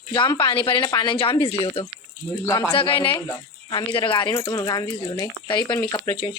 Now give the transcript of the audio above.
जाम पाणी पर्यंत पाण्यात जाम भिजली होतो. आमचं काही नाही, आम्ही जरा गारीन होतो म्हणून जाम भिजलो नाही, तरी पण मी कपडे चेंज.